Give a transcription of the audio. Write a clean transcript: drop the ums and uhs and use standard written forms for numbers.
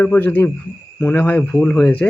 এরপর যদি মনে হয় ভুল হয়েছে।